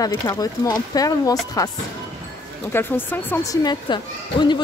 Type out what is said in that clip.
Avec un revêtement en perles ou en strass. Donc elles font 5 cm au niveau.